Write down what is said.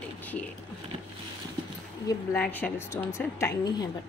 देखिए ये black shell stones है, टाइनी है बट।